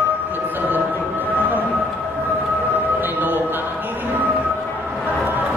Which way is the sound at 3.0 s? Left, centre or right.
Right.